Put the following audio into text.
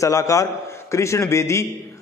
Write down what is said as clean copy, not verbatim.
सलाहकार कृष्ण बेदी।